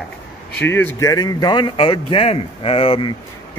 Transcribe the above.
She is getting done again.